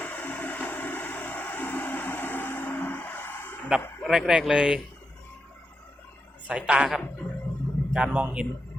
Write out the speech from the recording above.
อันดับแรก ๆ เลย สายตาครับ การมองเห็น